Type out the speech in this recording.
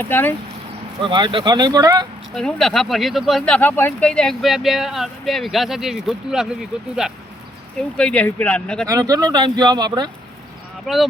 અત્યારે. કોઈ ભાઈ ડખા નહીં પડે? પછી હું ડખા પછી તો બસ ડખા પછી કહી દે કે ભાઈ આ બે વીઘા સાથે વીઘો તું રાખ ને વીઘો તું રાખ, એવું કહી દે પેલા, નકર. એનો કેટલો ટાઈમ થયો આમ આપણે? આપણે તો.